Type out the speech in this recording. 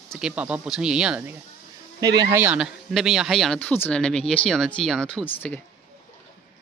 这给宝宝补充营养的那个。那边还养了，那边还养了兔子呢，那边也是养了鸡，养了兔子，这个。